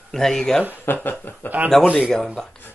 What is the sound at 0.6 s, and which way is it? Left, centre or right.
Speech, left.